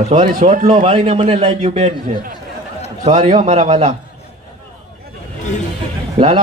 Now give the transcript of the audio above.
Sorry, સોટલો વાળીને મને લાગ્યું બેન છે. સોરી હો મારા વાલા. લાલા.